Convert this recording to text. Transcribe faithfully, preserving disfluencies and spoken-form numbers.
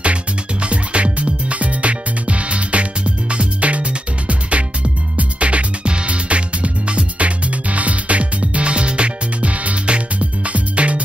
(no speech)